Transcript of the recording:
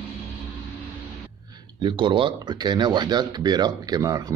Les courroies كاينه وحده كبيرة كما راكم.